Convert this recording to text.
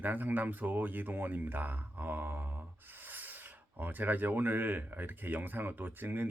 난상담소 이동원입니다. 제가 이제 오늘 이렇게 영상을 또 찍는